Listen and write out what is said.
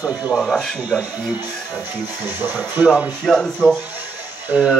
Euch überraschen, das geht zur Sache. Früher habe ich hier alles noch.